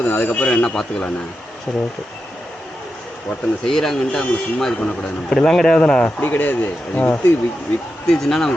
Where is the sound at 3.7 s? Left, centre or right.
Centre.